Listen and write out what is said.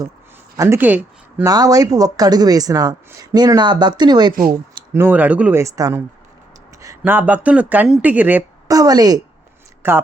అందుకే నా వైపు ఒక్క అడుగు వేసినా నేను నా భక్తుని వైపు 100 అడుగులు వేస్తాను. నా భక్తులను కంటికి రెప్పవలే.